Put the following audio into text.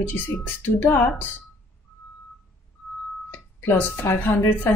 Which is x2 dot, plus 500 times